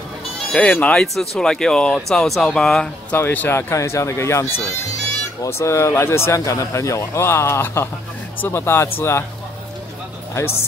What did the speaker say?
可以拿一只出来给我照照吗？照一下，看一下那个样子。我是来自香港的朋友，哇，这么大只啊，还。